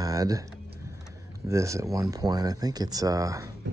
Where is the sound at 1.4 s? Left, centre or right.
Centre.